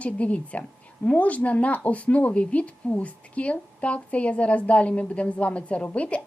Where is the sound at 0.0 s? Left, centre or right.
Left.